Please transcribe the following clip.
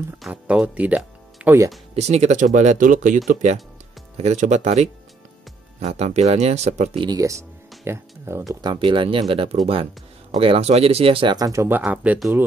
atau tidak. Oh ya, di sini kita coba lihat dulu ke YouTube ya. Nah, kita coba tarik. Nah, tampilannya seperti ini guys. Ya, untuk tampilannya nggak ada perubahan. Oke, langsung aja di sini ya, saya akan coba update dulu.